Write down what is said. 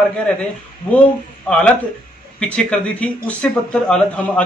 कह रहे थे, वो हालत पीछे कर दी थी, उससे बदतर हालत हम।